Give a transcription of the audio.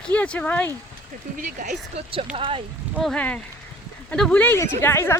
কি আছে ভাই? তুমি যে গাইস করছো ভাই। ও হ্যাঁ, আমি তো ভুলেই গেছি গাইস।